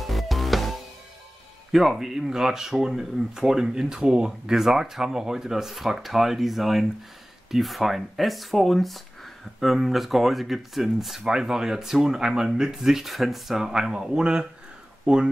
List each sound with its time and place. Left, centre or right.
0.0 s music: centre
1.7 s speech: centre